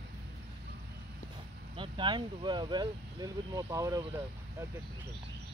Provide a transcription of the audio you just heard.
Not timed well, a little bit more power would have helped it little.